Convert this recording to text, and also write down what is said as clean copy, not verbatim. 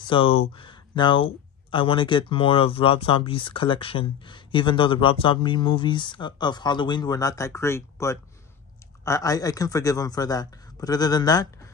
So now I want to get more of Rob Zombie's collection, even though the Rob Zombie movies of Halloween were not that great, but I can forgive him for that. But other than that,